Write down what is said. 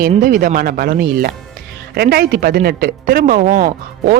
எந்த விதமான பலனும் இல்லை. 2018 திரும்பவும் ஓ.